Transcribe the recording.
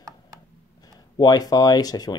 Wi-Fi, so if you want